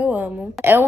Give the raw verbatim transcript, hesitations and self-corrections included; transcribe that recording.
Eu amo. É um